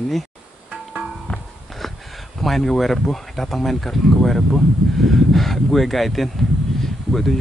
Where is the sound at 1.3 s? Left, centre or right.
Left.